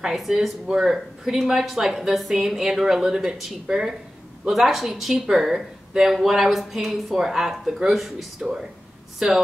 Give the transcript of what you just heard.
Prices were pretty much like the same and or a little bit cheaper. It was actually cheaper than what I was paying for at the grocery store. So